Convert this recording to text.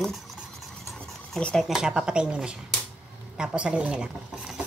Nag-start na siya, papatayin nyo na siya. Tapos haluin nyo lang.